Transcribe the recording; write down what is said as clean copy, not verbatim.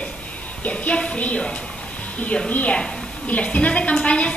Y hacía frío, y llovía, y las tiendas de campaña.